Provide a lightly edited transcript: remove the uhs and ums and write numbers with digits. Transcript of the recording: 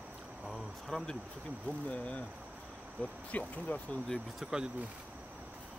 아우, 사람들이 무섭긴 무섭네. 풀이 엄청 잘 썼는데 밑에까지도.